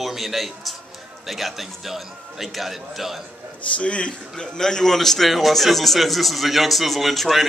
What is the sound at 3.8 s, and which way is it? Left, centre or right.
Speech, left.